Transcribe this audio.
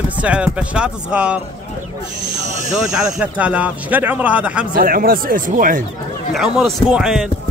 السعر بشات صغار، زوج على 3000. إيش قد عمره هذا حمزة؟ هذا عمره أسبوعين. العمر أسبوعين.